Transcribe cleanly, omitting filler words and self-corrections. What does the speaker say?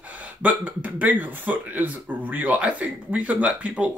But Bigfoot is real. I think we can let people